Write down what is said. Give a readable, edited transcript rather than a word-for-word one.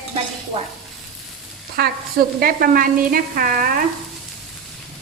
Bagi kuah. ผักสุกได้ประมาณนี้นะคะ